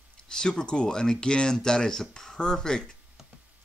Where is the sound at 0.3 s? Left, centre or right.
Centre.